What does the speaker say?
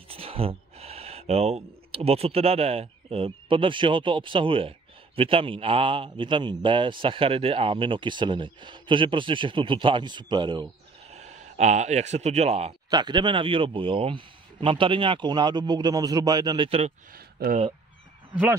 Jo. O co teda jde? Podle všeho to obsahuje vitamin A, vitamin B, sacharidy a aminokyseliny. Což je prostě všechno totální super, jo. A jak se to dělá? Tak, jdeme na výrobu, jo. Mám tady nějakou nádobu, kde mám zhruba 1 litr.